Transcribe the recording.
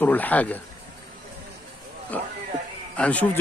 الحاجة. هنشوف.